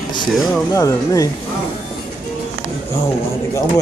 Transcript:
Shit, it don't matter to me. Go, my nigga. I'm